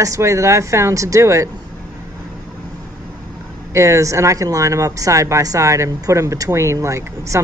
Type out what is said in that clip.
Best way that I've found to do it is, and I can line them up side by side and put them between, like some.